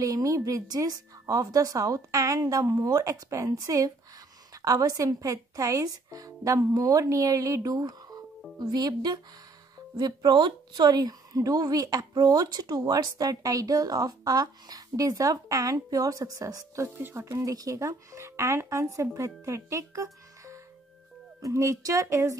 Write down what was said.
Flamy bridges of the South, and the more expensive our sympathies, the more nearly do we approach towards the ideal of a deserved and pure success. तो इसकी short देखिएगा। An unsympathetic nature is